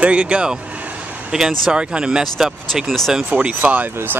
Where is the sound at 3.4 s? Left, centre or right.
Right.